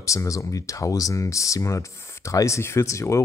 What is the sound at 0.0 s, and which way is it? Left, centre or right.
Speech, left.